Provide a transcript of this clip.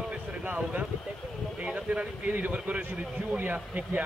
Dovrebbe essere Laura e i laterali in piedi dovrebbero essere Giulia e Chiara.